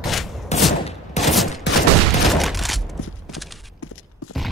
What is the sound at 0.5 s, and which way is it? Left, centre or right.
Fusillade, left.